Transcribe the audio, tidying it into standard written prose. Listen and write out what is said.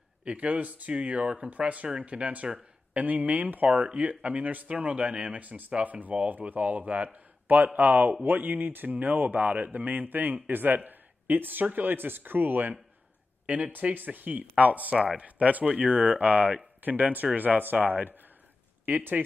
It goes to your compressor and condenser, and the main part, I mean, there's thermodynamics and stuff involved with all of that, but what you need to know about it, the main thing is that it circulates this coolant and it takes the heat outside. That's what your condenser is outside. It takes